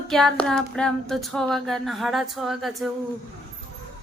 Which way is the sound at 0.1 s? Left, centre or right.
Centre.